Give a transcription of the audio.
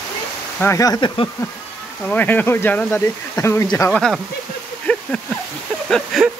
Ayo tuh. Ngomongnya hujanan tadi tanggung jawab.